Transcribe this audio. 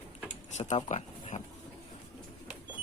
Stop ก่อนนะครับ